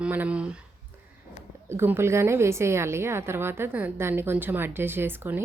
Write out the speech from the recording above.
మనం గుంపులుగానే వేసేయాలి. ఆ తర్వాత దాన్ని కొంచెం అడ్జస్ట్ చేసుకొని.